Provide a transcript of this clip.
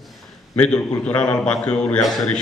Mediul cultural al Bacăului, al.